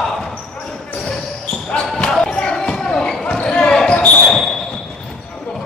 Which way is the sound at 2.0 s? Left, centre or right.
Centre.